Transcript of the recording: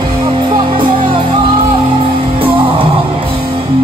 I'm fucking.